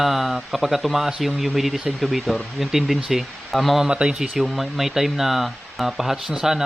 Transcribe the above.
Kapag tumaas yung humidity sa incubator, yung tendency, mamamatay yung sisiw. May time na pahatch na sana.